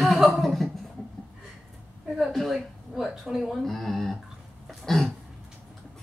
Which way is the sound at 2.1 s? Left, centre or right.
Centre.